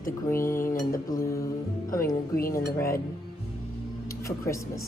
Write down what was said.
The green and the blue, I mean the green and the red for Christmas.